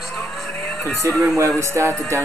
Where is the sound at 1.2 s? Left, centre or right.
Right.